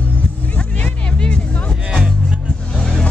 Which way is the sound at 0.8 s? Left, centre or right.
Left.